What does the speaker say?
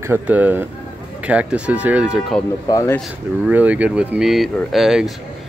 Cut the cactuses here. These are called nopales. They're really good with meat or eggs.